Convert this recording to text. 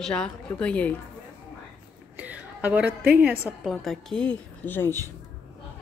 Já que eu ganhei. Agora tem essa planta aqui, gente.